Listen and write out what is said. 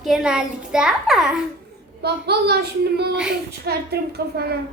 Genellikle ama. Bak vallahi şimdi molotof çıkartırım kafana.